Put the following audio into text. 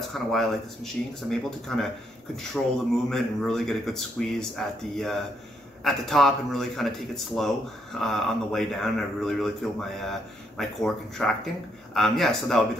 That's kind of why I like this machine, because I'm able to kind of control the movement and really get a good squeeze at the top and really kind of take it slow on the way down. And I really, really feel my core contracting. Yeah, so that would be